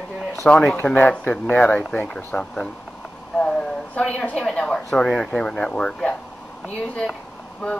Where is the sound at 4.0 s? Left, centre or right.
Centre.